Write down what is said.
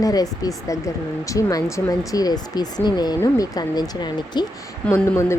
Recipes దగ్గర నుంచి మంచి మంచి రెసిపీస్ని నేను మీకు అందించడానికి ముందు ముందు.